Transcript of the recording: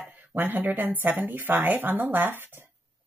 175 on the left.